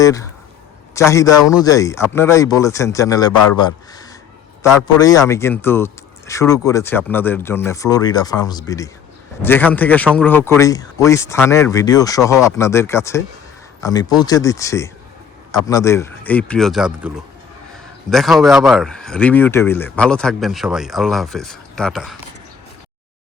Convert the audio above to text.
চাহিদা অনুযায়ী আপনারাই বলেছেন চ্যানেলে বারবার, তারপরেই আমি কিন্তু শুরু করেছি আপনাদের জন্য Florida farms BD. যেখান থেকে সংগ্রহ করি ওই স্থানের ভিডিও সহ আপনাদের কাছে আমি পৌঁছে দিচ্ছি আপনাদের এই প্রিয় জাতগুলো। দেখা হবে আবার রিভিউ টেবিলে। ভালো থাকবেন সবাই, আল্লাহ হাফেজ, টাটা।